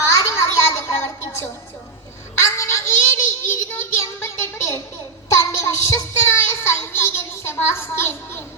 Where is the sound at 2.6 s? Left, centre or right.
Left.